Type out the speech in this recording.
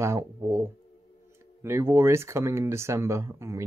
Out war. New war is coming in December, and we